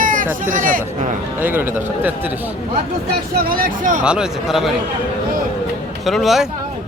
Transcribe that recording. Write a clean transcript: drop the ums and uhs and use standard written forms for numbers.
33,000। এই গরুটি দর্শক 33। ভালো হয়েছে, খারাপ হয়নি। সরুল ভাই।